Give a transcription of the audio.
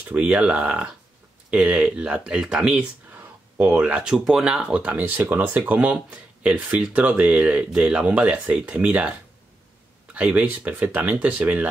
Construía el tamiz o la chupona, o también se conoce como el filtro de la bomba de aceite. Mirad, ahí veis perfectamente, se ven